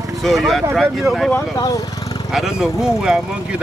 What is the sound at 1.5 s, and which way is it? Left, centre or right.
Speech, left.